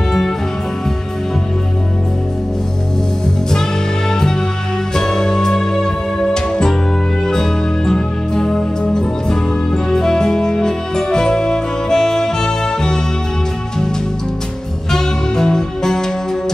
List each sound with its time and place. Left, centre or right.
4.1 s music: centre
14.9 s music: centre